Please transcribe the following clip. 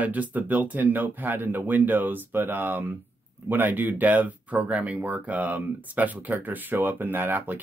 Just the built-in notepad into Windows, but when I do dev programming work, special characters show up in that application.